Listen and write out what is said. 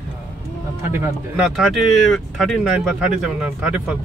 35 না, 39 বা 37 না, 31st।